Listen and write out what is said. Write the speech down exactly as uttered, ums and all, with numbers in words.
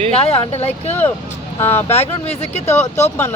Yeah yeah అంటే like background music కి తో తోపు.